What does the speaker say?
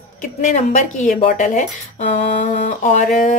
कितने नंबर की ये बॉटल है। और